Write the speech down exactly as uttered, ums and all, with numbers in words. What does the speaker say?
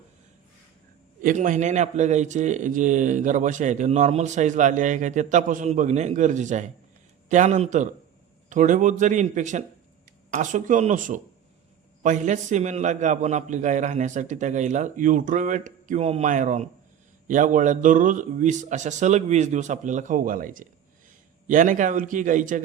एक महिन्याने आपल्या गाईचे जे गर्भाशय आहे ते नॉर्मल साईजला आले आहे का ते तपासून बघणे गरजेचे आहे. त्यानंतर थोडे बहुत जरी इन्फेक्शन असो किंवा नसो, पहिल्याच सिमेनला गाभण आपली गाय राहण्यासाठी त्या गाईला युट्रोवेट किंवा मायरॉन या गोळ्या दररोज वीस अशा सलग वीस दिवस आपल्याला खाऊ घालायचे. याने काय होईल की गाईच्या.